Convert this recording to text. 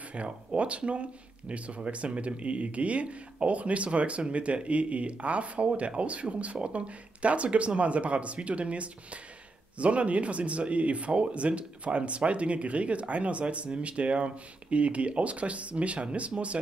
Verordnung, nicht zu verwechseln mit dem EEG, auch nicht zu verwechseln mit der EEAV, der Ausführungsverordnung. Dazu gibt es nochmal ein separates Video demnächst. Sondern jedenfalls in dieser EEV sind vor allem zwei Dinge geregelt. Einerseits nämlich der EEG-Ausgleichsmechanismus, ja.